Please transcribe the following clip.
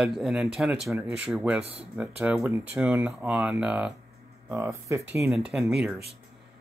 An antenna tuner issue with that wouldn't tune on 15 and 10 meters.